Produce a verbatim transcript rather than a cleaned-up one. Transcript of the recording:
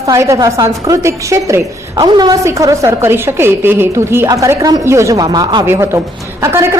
થાય તથા સાંસ્કૃતિક ક્ષેત્રે અવનવા શિખરો સર કરી શકે તે હેતુથી આ કાર્યક્રમ યોજવામાં આવ્યો હતો. આ કાર્યક્રમ.